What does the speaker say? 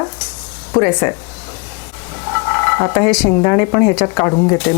पुरेसे आहे. आता हे शेंगदाणे पण ह्याच्यात काढून घेते.